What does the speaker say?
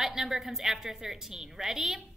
What number comes after 13? Ready?